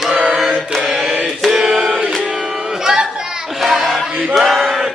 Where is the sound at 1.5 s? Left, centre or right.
Centre.